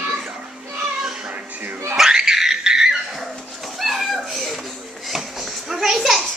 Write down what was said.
Radar. Trying to Erase it.